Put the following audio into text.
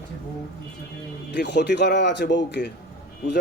ক্ষতি করার আছে বউকে, বুঝতে।